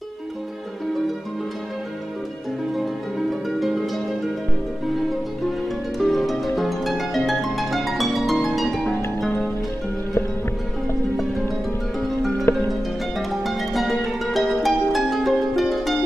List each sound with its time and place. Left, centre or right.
3.4 s harp: centre
5.9 s harp: centre
12.5 s music: left
13.4 s music: centre
14.5 s harp: centre